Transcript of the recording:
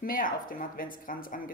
Mehr auf dem Adventskranz.